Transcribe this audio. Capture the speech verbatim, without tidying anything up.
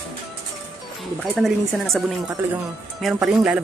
Di ba? Kahit na nalinisan na ng sabon na yung mukha, talagang meron pa rin lalabas.